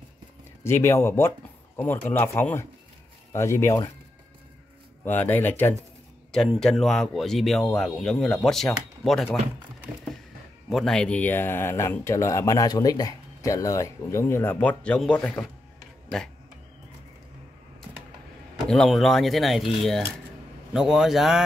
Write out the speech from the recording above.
JBL và Bose, có một con loa phóng này, loa JBL này. Và đây là chân loa của JBL và cũng giống như là Bose cell, Bose này các bạn. Bose này thì làm trợ lời Panasonic đây, trợ lời cũng giống như là Bose, giống Bose đây các bạn. Đây. Những lòng loa như thế này thì nó có giá.